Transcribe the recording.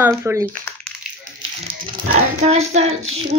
Lig. Arkadaşlar şimdi.